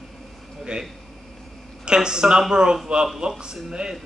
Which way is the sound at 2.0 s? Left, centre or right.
Centre.